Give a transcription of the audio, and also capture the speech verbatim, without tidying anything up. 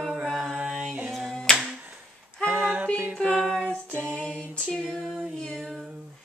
Ryan. Happy birthday to you.